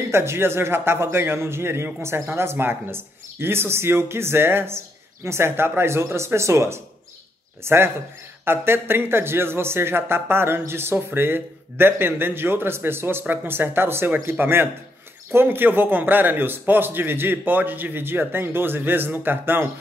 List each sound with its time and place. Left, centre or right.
0.1 s a man's voice: right